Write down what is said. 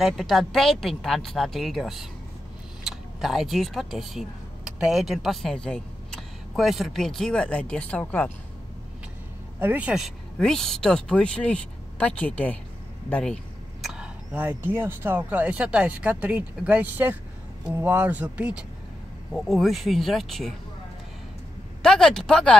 Pie tāda peipiņa pancināta ilģos. Tā ir dzīves patiesība. Pēdienu pasniedzēji. Ko es varu piedzīvot, lai Dievs stāv klāt? Viss tos puišelīši pačītē darīja. Lai Dievs stāv klāt. Es attaisu katru rītu gaļas cehu un vāru zupīt, un viss viņus dračīja. Tagad pagāja.